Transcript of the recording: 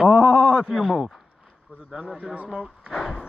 Oh, if you move. Was it them that threw the smoke?